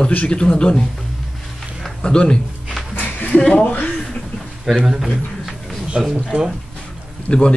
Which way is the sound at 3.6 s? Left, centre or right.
Left.